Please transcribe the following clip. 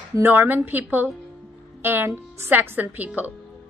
Norman people and Saxon people.